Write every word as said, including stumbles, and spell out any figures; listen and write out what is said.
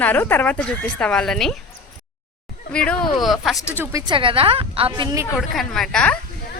తర్వాత చూపిస్తా వాళ్ళని. వీడు ఫస్ట్ చూపించా కదా, ఆ పిన్ని కొడుకు అనమాట.